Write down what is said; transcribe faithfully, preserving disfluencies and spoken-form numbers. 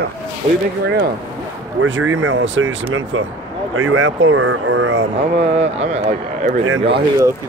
What are you making right now? Where's your email? I'll send you some info. Are you Apple or, or um, I'm uh, I'm at like everything. Android. Yahoo,